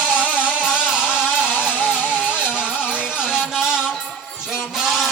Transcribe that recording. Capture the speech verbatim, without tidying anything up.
সংকীর্তন।